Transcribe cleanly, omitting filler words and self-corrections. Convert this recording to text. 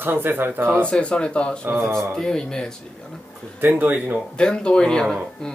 完成された。完成された小説っていうイメージやね。殿堂入りの。殿堂入りやね。